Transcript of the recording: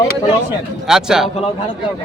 আচ্ছা।